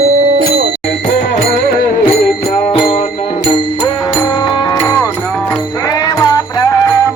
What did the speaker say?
ज्ञान. देवा.